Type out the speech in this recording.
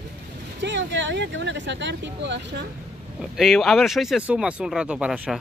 Sí, aunque había que uno que sacar tipo allá. A ver, yo hice sumas un rato para allá.